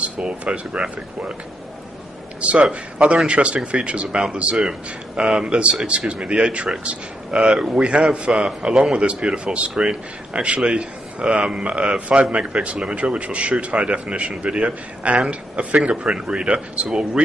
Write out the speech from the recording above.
For photographic work. So, other interesting features about the Zoom, the Atrix. We have, along with this beautiful screen, actually a 5 megapixel imager which will shoot high definition video, and a fingerprint reader, so it will